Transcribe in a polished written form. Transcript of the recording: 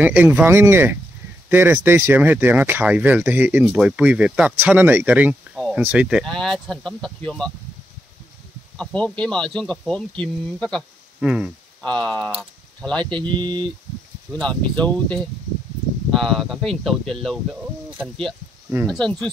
Engvangin nge terrace te siam hetianga thlai vel te hi in buaipui ve tak chhan a neih ka ring han sawi teh. A chhan tam tak hi awm a, a form keimah chuan ka form kim vek a. Thalai te hi tunah Mizo te kan va in to del lo ve aw kan tia. A chhan chu.